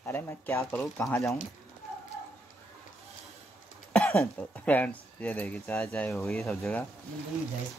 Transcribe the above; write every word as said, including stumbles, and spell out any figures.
अरे मैं क्या करूँ, कहाँ जाऊँ। तो फ्रेंड्स ये देखिए चाय चाय हो गई सब जगह।